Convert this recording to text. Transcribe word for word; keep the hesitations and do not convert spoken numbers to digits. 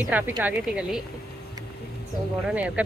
Traffic ಆಗೈತಿ ಈಗ ಅಲ್ಲಿ. ಸೊ ನೋಡೋಣ ಯಾಕ.